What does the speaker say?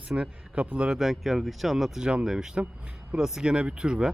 Hepsini kapılara denk geldikçe anlatacağım demiştim. Burası gene bir türbe.